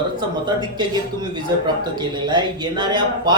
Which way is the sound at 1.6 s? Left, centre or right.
Centre.